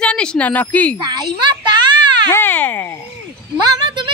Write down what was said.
জানিস না নাকি? তাই মা তাই। হ্যাঁ। মামা তুমি।